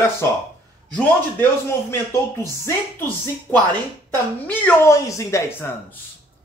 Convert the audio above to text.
Olha só, João de Deus movimentou 240 milhões em 10 anos.